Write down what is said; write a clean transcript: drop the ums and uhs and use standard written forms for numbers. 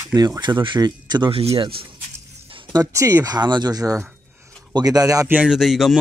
没有，这都是叶子。那这一盘呢，就是我给大家编织的一个梦。